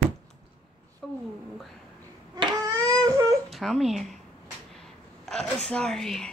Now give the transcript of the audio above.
Ooh. Come here. Sorry.